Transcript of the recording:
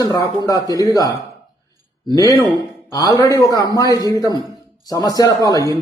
రాకుండా తెలివిగా, నేను ఆల్రెడీ ఒక అమ్మాయి జీవితం సమస్యల పాలయ్యింది.